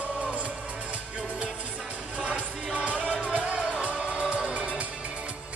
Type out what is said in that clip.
You have to sacrifice the honor.